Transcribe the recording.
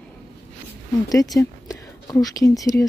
Вот эти кружки интересные.